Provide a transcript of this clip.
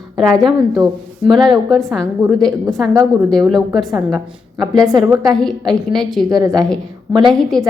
राजा म्हणतो, मला लवकर सांगा गुरुदेव, लवकर सांगा. आपल्या सर्व काही ऐकण्याची गरज आहे. मलाही तेच.